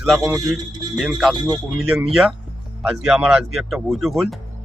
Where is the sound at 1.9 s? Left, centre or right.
Centre.